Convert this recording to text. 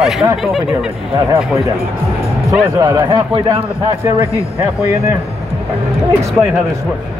Right, back over here, Ricky, about halfway down. So is it halfway down in the pack there, Ricky? Halfway in there? Let me explain how this works.